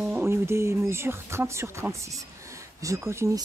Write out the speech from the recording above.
Au niveau des mesures, 30 sur 36. Je continue.